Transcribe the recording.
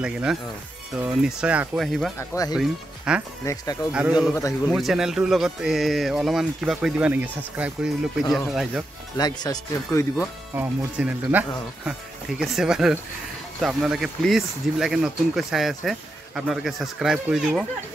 লাগিল হা? তো নিশ্চয় আকৌ আহিবা। আকৌ আহিম। হা। নেক্সট আকৌ আৰু লগত আহিব। মোৰ চেনেলটোৰ লগত অলপমান কিবা কৈ দিবা নেকি? ছাবস্ক্ৰাইব কৰিবলৈ কৈ দিয়া ৰাইজক। লাইক, ছাবস্ক্ৰাইব কৰি দিব। অঁ, মোৰ চেনেলটো না। ঠিক আছে বাৰু। তো আপোনালোকে প্লিজ যিবিলাকে নতুনকৈ চাই আছে, আপোনালোকে ছাবস্ক্ৰাইব কৰি দিব।